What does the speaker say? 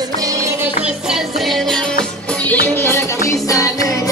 Negras nuestras venas y la camisa negra.